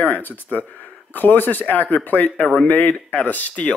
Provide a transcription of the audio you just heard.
It's the closest accurate plate ever made out of steel.